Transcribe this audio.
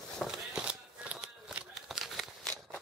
Savannah, South Carolina, with the wrestling.